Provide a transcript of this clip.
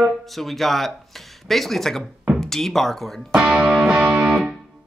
So we got, basically it's like a D bar chord.